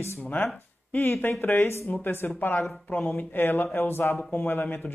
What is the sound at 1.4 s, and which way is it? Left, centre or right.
Speech, left.